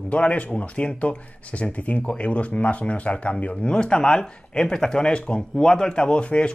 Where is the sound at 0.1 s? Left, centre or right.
Left.